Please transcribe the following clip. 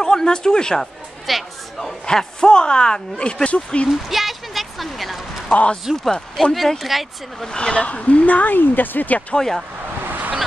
Runden hast du geschafft? 6. Hervorragend. Ich bin zufrieden. Ja, ich bin 6 Runden gelaufen. Oh, super. Und Ich bin welche? 13 Runden gelaufen. Nein, das wird ja teuer. Ich bin